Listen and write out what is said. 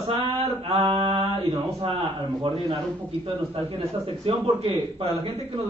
Pasar a, y nos vamos a lo mejor llenar un poquito de nostalgia en esta sección, porque para la gente que nos